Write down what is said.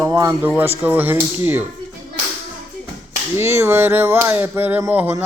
Команду важковаговиків. І вириває перемогу.